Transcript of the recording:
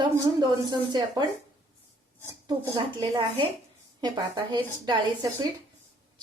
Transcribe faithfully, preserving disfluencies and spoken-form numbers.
म्हणून दोन चमचे आपण तूप घातलेलं आहे. हे पाहता, हे डाळीचं पीठ.